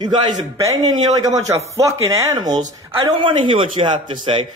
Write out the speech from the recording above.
You guys bang in here like a bunch of fucking animals. I don't want to hear what you have to say.